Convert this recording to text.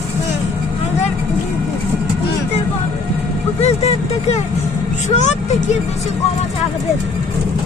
আমাদের পুলিশদের থেকে সব থেকে বেশি গরম আছে আমাদের।